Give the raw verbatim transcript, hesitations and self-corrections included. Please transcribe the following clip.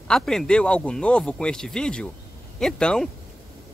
Aprendeu algo novo com este vídeo? Então,